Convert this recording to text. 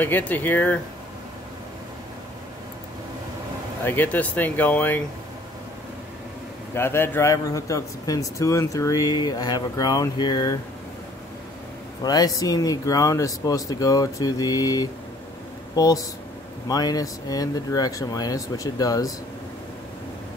I get to here, I get this thing going. Got that driver hooked up to pins 2 and 3. I have a ground here. What I seen, the ground is supposed to go to the pulse minus and the direction minus, which it does.